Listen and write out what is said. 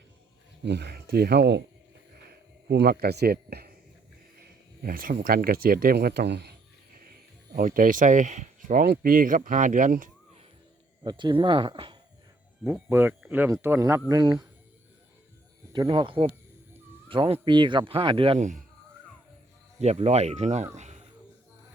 ที่เฮาผู้มักเกษตรทำการเกษตรเด้มันก็ต้องเอาใจใส่2 ปีกับ 5 เดือนที่มาบุกเบิกเริ่มต้นนับหนึ่งจนว่าครบ2 ปีกับ 5 เดือน เรียบร้อยพี่น้อง